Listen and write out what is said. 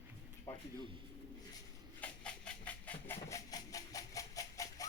Szpaki drugi.